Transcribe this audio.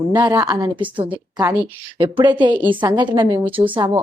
ఉన్నారా అని అనిపిస్తుంది. కానీ ఎప్పుడైతే ఈ సంఘటన మేము చూసామో.